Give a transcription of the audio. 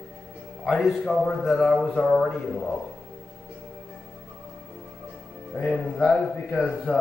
I discovered that I was already in love. And that is because